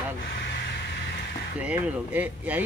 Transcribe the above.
Créemelo. Y ahí.